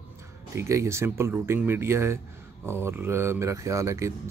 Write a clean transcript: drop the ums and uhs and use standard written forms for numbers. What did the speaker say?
ठीक है, ये simple routing media है और मेरा ख्याल है कि।